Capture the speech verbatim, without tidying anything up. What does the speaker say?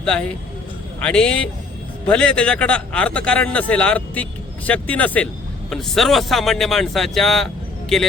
आहे आणि भले त्याच्याकडं अर्थकारण नसेल, आर्थिक शक्ती नसेल, पण सर्वसामान्य माणसाच्या केलेल्या.